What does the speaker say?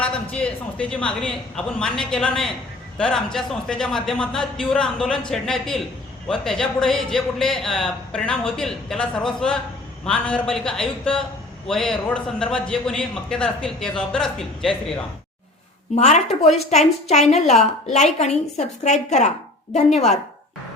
आमची संस्थेची मागणी आपण मान्य केला नाही तर आमच्या संस्थेच्या माध्यमातून तीव्र आंदोलन छेडण्यात येईल व त्याच्यापुढेही जे कुठले परिणाम होतील त्याला सर्वस्व महानगरपालिका आयुक्त व हे रोड संदर्भात जे कोणी मक्तेदार असतील ते जबाबदार असतील. जय श्रीराम. महाराष्ट्र पोलीस टाइम्स चॅनलला लाईक आणि सबस्क्राईब करा. धन्यवाद.